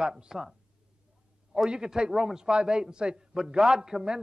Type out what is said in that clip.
Son. Or you could take Romans 5:8 and say, but God commended